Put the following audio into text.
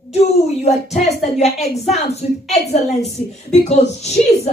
Do your test and your exams with excellency because Jesus.